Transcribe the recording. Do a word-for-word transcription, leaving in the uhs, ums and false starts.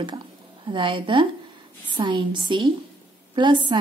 അതായത് sine C plus.